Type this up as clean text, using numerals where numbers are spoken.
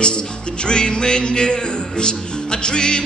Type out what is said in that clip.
The dreaming gives a dream.